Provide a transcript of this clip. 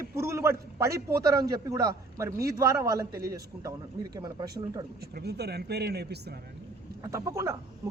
పురుగులు పడిపోతారని చెప్పి కూడా మరి మీ ద్వారా వాళ్ళని తెలియజేసుకుంటా ఉన్నాను. మీకు ఏమైనా ప్రశ్నలు ఉంటే అడుగు. ప్రభుత్వం ఎంక్వైరీ నేర్పిస్తున్నారండి? తప్పకుండా.